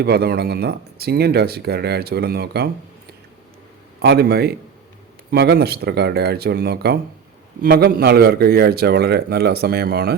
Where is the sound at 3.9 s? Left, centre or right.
Right.